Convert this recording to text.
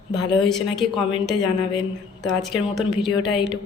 ভালো হয়েছে নাকি কমেন্টে জানাবেন। তো আজকের মতন ভিডিওটা এইটুকু।